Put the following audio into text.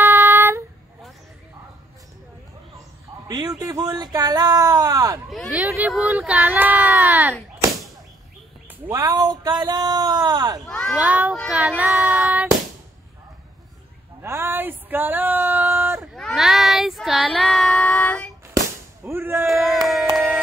Beautiful color. Beautiful color. Wow color. Wow color. Nice color. Nice color. Hooray!